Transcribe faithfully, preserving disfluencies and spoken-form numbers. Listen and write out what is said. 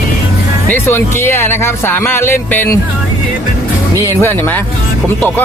ในส่วนเกียร์นะครับสามารถเล่นเป็น นี่เพื่อนเห็นไหมผมตบก็